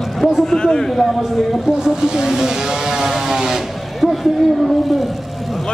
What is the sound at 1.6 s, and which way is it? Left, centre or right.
Vehicle, centre.